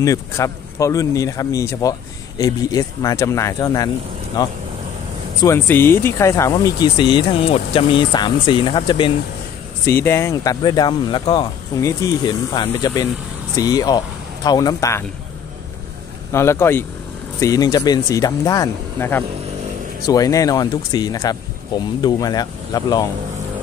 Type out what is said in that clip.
หนึบครับ เพราะรุ่นนี้นะครับมีเฉพาะ ABS มาจำหน่ายเท่านั้นเนาะ ส่วนสีที่ใครถามว่ามีกี่สีทั้งหมดจะมี 3 สีนะครับ จะเป็น สีแดงตัดด้วยดำแล้วก็ตรงนี้ที่เห็นผ่านไปจะเป็นสีออกเทาน้ำตาล เนาะแล้วก็อีกสีหนึ่งจะเป็นสีดำด้านนะครับ สวยแน่นอนทุกสีนะครับ ผมดูมาแล้วรับรอง